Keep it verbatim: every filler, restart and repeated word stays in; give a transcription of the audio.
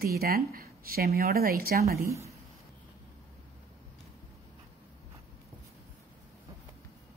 തീരാൻ. ക്ഷമയോടെ തയ്ച്ചാൽ മതി.